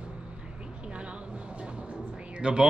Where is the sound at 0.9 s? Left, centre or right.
Right.